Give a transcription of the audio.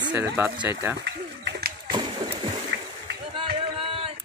বাচ্চা এটা।